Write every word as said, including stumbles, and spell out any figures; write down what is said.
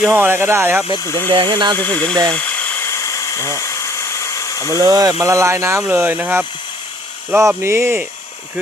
ยี่ห้ออะไรก็ได้ครับ เม็ดสีแดงๆเนี่ยน้ำสีแดงๆนะฮะ เอามาเลยมาละลายน้ำเลยนะครับ รอบนี้